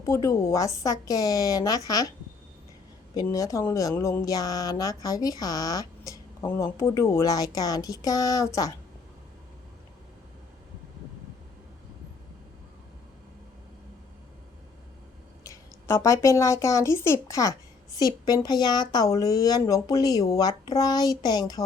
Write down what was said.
ปู่ดู่วัดสแกนะคะ เป็นเนื้อทองเหลืองลงยานะคะพี่ขา ของหลวงปู่ดู่รายการที่ 9จ้ะ ต่อไปเป็นรายการที่ 10 ค่ะ 10 เป็นพญาเต่าเรือนหลวงปู่หลิววัดไร่แตงท